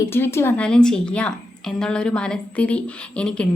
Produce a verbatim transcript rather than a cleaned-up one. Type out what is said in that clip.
Negativity വന്നാലും ചെയ്യാം എന്നുള്ളൊരു മനസ്ഥിതി എനിക്കുണ്ട്.